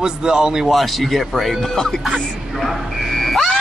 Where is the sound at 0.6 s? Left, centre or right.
Centre.